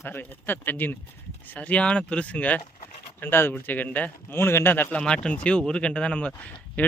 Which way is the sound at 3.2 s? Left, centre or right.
Left.